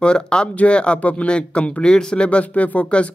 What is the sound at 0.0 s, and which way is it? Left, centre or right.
Speech, left.